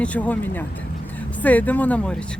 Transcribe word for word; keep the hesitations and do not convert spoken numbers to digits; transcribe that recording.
Нічого міняти. Все, йдемо на морічко.